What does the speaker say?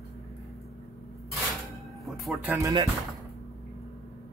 Put for 10 minutes.